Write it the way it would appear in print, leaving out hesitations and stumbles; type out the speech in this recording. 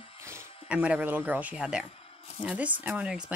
And whatever little girl she had there. Now this I want to explain.